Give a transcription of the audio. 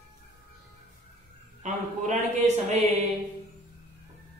अंकुरण के समय।